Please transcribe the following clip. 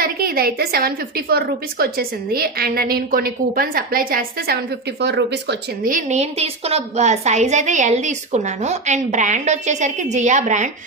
ఇదైతే 754 రూపీస్కి వచ్చేసింది. అండ్ నేను కొన్ని కూపన్స్ అప్లై చేస్తే 754 రూపీస్కి వచ్చింది. నేను తీసుకున్న సైజ్ అయితే ఎల్ తీసుకున్నాను. అండ్ బ్రాండ్ వచ్చేసరికి జియా బ్రాండ్.